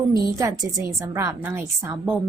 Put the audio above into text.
นี้กันจริงๆสำหรับนางเอกสาวโบ